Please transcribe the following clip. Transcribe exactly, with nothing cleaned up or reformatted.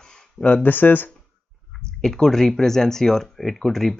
Uh, this is, it could represent your, it could represent.